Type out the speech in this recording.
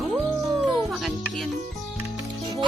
โอ้พากันกิน